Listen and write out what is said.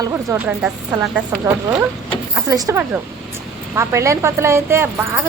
కూడా చూడరండి, అస్సలు అంటే అస్సలు చూడరు, అసలు ఇష్టపడరు. మా పెళ్ళైన కొత్తలో అయితే బాగా.